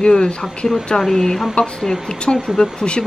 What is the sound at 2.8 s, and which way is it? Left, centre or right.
Speech, left.